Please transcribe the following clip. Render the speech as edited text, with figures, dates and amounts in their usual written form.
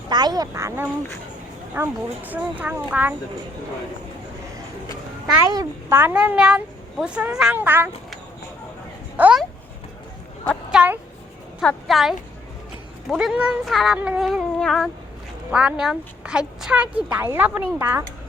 나이 많으면 무슨 상관? 나이 많으면 무슨 상관? 응? 어쩔 저쩔 모르는 사람이면 와면 발차기 날라버린다.